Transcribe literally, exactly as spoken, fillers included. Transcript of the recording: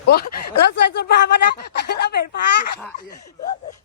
โอ้แล้วใส่สุดผ้ามานะแล้วเป็นผ้า พระเนี่ย